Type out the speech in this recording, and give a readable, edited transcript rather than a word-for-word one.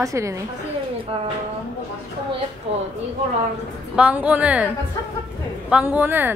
바실이네. 바실입니다. 너무 예뻐. 이거랑 망고는 약간 산 같아. 망고는.